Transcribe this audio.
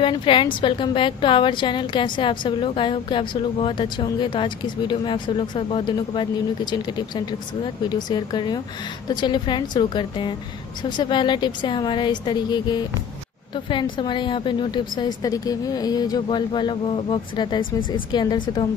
Friends, welcome back to our channel. कैसे आप सब लोग? I hope कि आप सब लोग बहुत अच्छे होंगे। तो आज की इस वीडियो में आप सब लोग साथ बहुत दिनों के बाद new new kitchen के tips and tricks के साथ वीडियो शेयर कर रही हूँ। तो चलिए फ्रेंड्स शुरू करते हैं। सबसे पहला टिप्स है हमारा इस तरीके के। तो फ्रेंड्स हमारे यहाँ पे न्यू टिप्स है इस तरीके के। ये जो बल्ब वाला बॉक्स रहता है, इसमें इसके अंदर से तो हम